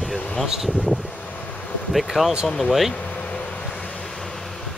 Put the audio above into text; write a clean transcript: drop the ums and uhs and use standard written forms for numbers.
Here last. Big car's on the way.